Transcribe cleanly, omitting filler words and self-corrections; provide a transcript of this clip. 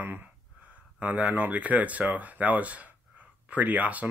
than I normally could. So that was pretty awesome.